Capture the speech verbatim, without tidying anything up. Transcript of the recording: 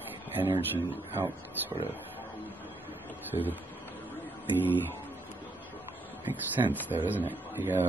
Energy out, sort of. So the, the makes sense though, doesn't it? You go.